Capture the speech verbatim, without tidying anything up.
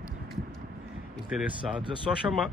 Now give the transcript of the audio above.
Interessados é só chamar.